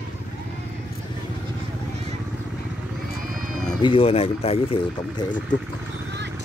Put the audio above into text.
Video này chúng ta giới thiệu tổng thể một chút.